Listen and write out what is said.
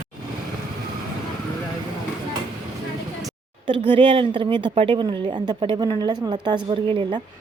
तर घरी आल्यानंतर मी धपाटे बनवले आणि धपाटे बनवण्यालाच मला तासभर गेलेला.